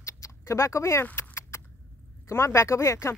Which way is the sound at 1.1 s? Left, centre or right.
Left.